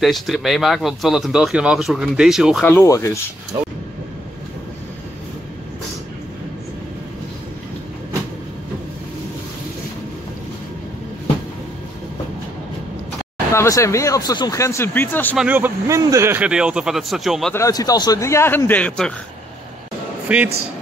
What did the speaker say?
Deze trip meemaken, want terwijl het in België normaal gesproken een Desiro galore is. Nou, we zijn weer op station Gent Sint-Pieters, maar nu op het mindere gedeelte van het station, wat eruit ziet als de jaren 30. Friet.